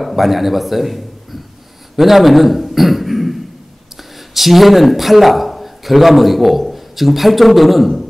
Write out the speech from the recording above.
많이 안 해봤어요? 네. 왜냐하면은 지혜는 팔라 결과물이고 지금 팔정도는